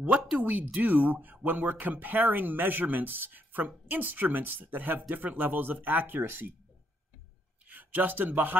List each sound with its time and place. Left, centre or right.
0.4 s speech: right
7.6 s speech: right